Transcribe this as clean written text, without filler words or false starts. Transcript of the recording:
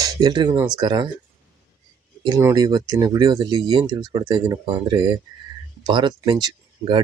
ಎಲ್ರಿಗೂ ನಮಸ್ಕಾರ. ಇಲ್ಲಿ ನೋಡಿ, ಇವತ್ತಿನ ವಿಡಿಯೋದಲ್ಲಿ ಏನು ತಿಳಿಸ್ಕೊಡ್ತಾ ಇದ್ದೀನಪ್ಪ ಅಂದರೆ ಭಾರತ್ ಬೆಂಜ್ ಗಾಡಿ.